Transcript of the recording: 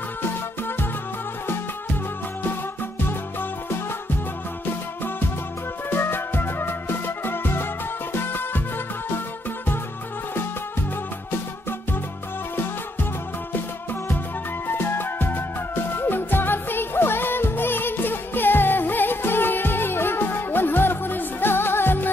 لو تعرفي وين انتي وحكايتي ونهار خرج دارنا.